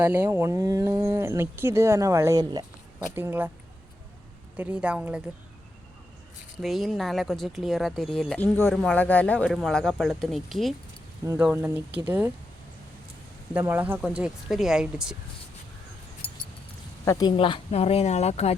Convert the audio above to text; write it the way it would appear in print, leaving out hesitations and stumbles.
அதுலேயும் ஒன்று நிற்கிது, ஆனால் வளையல. பார்த்தீங்களா? தெரியுதா உங்களுக்கு? வெயில்னால கொஞ்சம் கிளியராக தெரியல. இங்கே ஒரு மிளகால ஒரு மிளகா பழுத்து நிற்கி, இங்கே ஒன்று நிற்கிது. இந்த மிளகா கொஞ்சம் எக்ஸ்பைரி ஆயிடுச்சு. பார்த்தீங்களா? நிறைய நாளாக.